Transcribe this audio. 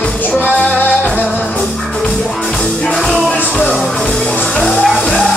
Try. You know it's love. It's love.